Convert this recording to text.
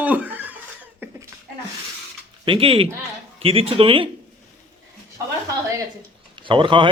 পিঙ্কি, কি দিচ্ছ তুমি? সবার খাওয়া হয়ে গেছে। সবার খাওয়া হয়ে।